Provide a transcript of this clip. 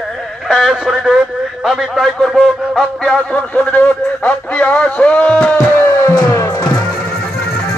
হ্যাঁ শনিদেব, আমি তাই করব। আপনি আসুন শনিদেব, আপনি আসুন।